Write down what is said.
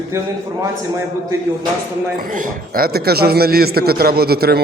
Об'єктивна інформація має бути і одна сторона, і друга. Етика журналістики треба дотримуватися.